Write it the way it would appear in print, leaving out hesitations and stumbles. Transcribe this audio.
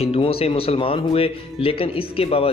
हिंदुओं से मुसलमान हुए, लेकिन इसके बावजूद।